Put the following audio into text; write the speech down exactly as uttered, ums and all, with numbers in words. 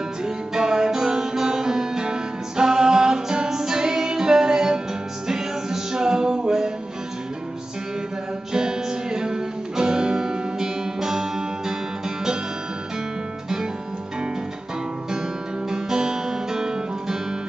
Deep vibrant blue. It's not often seen, but it steals the show when you do see that gentian blue.